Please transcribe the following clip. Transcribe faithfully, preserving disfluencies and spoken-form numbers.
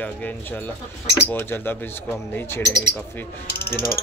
आ गया इंशाल्लाह बहुत जल्द। अब इसको हम नहीं छेड़ेंगे काफ़ी दिनों।